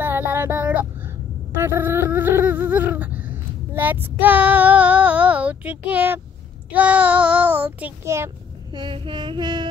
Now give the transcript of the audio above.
Let's go to camp. Go to camp.